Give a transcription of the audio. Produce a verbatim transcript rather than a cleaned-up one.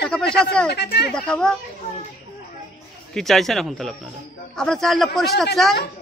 টাকা পয়সা আছে যে দেখাবো। কি চাইছেন এখন তাহলে আপনারা? আমরা চালটা পরিষ্কার চাই।